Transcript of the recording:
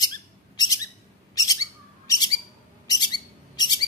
(no speech)